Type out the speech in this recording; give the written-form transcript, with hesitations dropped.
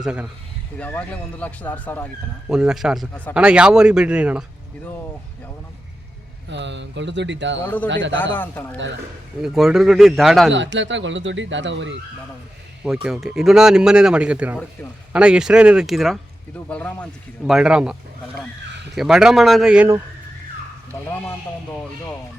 ಸಾಕಣ್ಣ. ಇದು ಯಾವಾಗಲೇ 1,06,000 ಆಗಿತ್ತಣ್ಣ. 1,06,000. ಅಣ್ಣ, ಯಾವ ಊರಿಗೆ ಬಿಡ್ರಿ ಅಣ್ಣ? ಇದು ಯಾವ? ಗೊಲ್ಲದೊಡ್ಡಿ. ಗೊಲ್ಲರದೊಡ್ಡಿ ದಾದಾ ಅಂತ ನಾವು. ಗೊಲ್ರದೊಡ್ಡಿ ದಾಡ. ಹತ್ರ ಹತ್ರ ಗೊಲ್ಲದೊಡ್ಡಿ ದಾದಾವರಿ. ದಾದಾ. ಓಕೆ ಓಕೆ ಇದನ್ನ ನಿಮ್ಮನೇನ ಮಾಡ್ಕೊತೀರ? ಹೊರಗ್ತೀವಣ್ಣ. ಅಣ್ಣ, ಹೆಸ್ರೇನು ಇಕ್ಕಿದ್ದೀರಾ? ಇದು ಬಲರಾಮ ಅಂತ ಸಿಕ್ಕಿದೆ. ಬಲರಾಮ. ಬಲರಾಮ. ಓಕೆ, ಬಲರಾಮ ಅಣ್ಣ ಅಂದರೆ ಏನು? ಬಲರಾಮ ಅಂತ ಒಂದು ಇದು.